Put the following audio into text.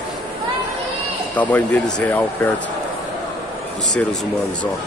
O tamanho deles real perto dos seres humanos, ó.